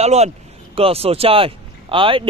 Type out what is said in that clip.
Luôn. Cửa sổ trời. Đấy.